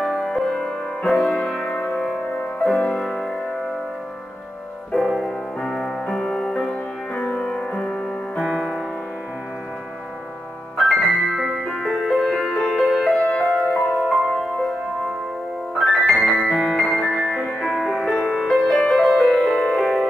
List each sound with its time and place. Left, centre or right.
0.0 s music: centre
4.9 s music: centre
5.6 s music: centre
10.8 s music: centre
11.7 s music: centre
13.2 s music: centre
13.7 s music: centre
15.7 s piano: centre
16.6 s music: centre
16.9 s music: centre